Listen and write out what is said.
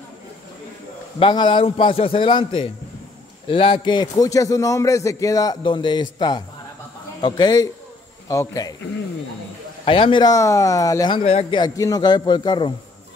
Van a dar un paso hacia adelante. La que escucha su nombre se queda donde está. ¿Ok? Ok. Allá mira, Alejandra, ya que aquí no cabe por el carro.